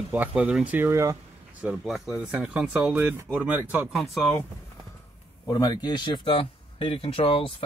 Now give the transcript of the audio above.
Black leather interior. It's got a black leather center console lid, automatic type console, automatic gear shifter, heater controls.